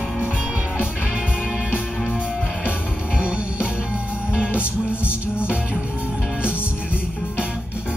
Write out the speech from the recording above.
Miles west of Kansas City.